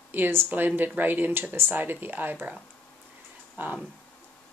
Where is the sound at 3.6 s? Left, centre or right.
Right.